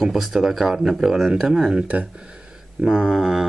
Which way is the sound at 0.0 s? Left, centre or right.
Centre.